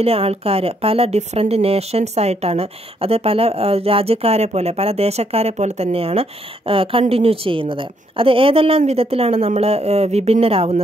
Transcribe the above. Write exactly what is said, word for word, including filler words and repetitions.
ആൾക്കാർ പല different Nations ആയിട്ടാണ്, അത് പല രാജ്യക്കാരെ പോലെ പല ദേശക്കാരെ പോലെ തന്നെയാണ് കണ്ടിന്യൂ ചെയ്യുന്നത്. അത് ഏതെല്ലാം വിധത്തിലാണ് നമ്മൾ വിഭിന്നരാവുന്നത്?